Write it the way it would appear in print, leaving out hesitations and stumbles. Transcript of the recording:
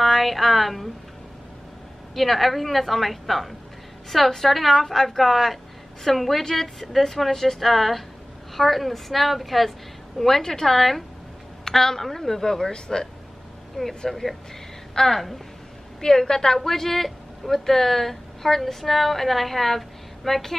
My, you know, everything that's on my phone. So starting off, I've got some widgets. This one is just a heart in the snow because winter time. I'm gonna move over so that you can get this over here. But yeah, we've got that widget with the heart in the snow, and then I have my